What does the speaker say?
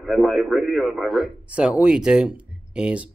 And my radio and my radio. So all you do is